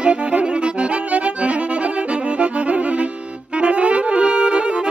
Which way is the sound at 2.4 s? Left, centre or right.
Right.